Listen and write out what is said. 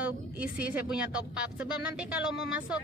Isi saya punya top up sebab nanti kalau mau masuk.